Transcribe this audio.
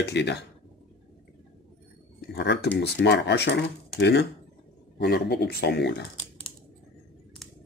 ده. هنركب مسمار 10 هنا، هنربطه بصامولة.